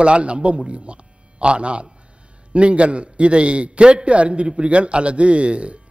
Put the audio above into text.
உங்களால் நம்ப முடியுமா? ஆனால் நீங்கள் இதை கேட்டு அறிந்திருப்பீர்கள் அல்லது